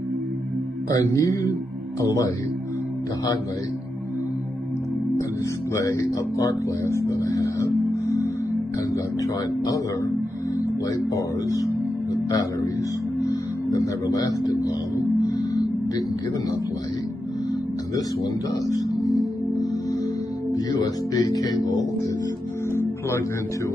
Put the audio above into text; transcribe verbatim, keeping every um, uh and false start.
I needed a light to highlight a display of art glass that I have, and I've tried other light bars with batteries that never lasted long, didn't give enough light, and this one does. The U S B cable is plugged into